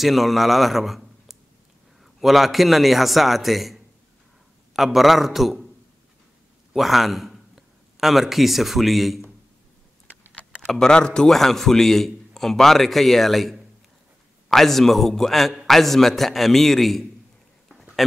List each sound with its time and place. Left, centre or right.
0.0 s a man's voice: centre
6.7 s a man's voice: centre
10.7 s a man's voice: centre